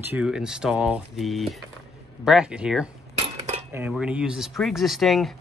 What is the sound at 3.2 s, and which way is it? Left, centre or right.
Cutlery, right.